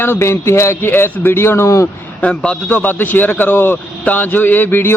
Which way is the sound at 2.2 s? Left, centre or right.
Left.